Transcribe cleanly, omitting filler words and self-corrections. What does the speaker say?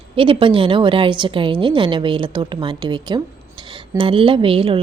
ഇതിപ്പം ഞാൻ ഒരാഴ്ച കഴിഞ്ഞ് ഞാൻ വെയിലത്തോട്ട് മാറ്റി വയ്ക്കും. നല്ല വെയിലുള്ള.